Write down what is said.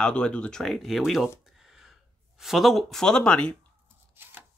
How do I do the trade? Here we go. For the money.